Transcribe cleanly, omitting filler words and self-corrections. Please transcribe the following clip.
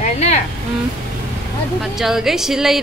ꯃꯆꯜꯈꯩ ꯁꯤ ꯂꯩ꯫